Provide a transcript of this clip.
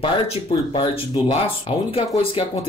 Parte por parte do laço, a única coisa que aconteceu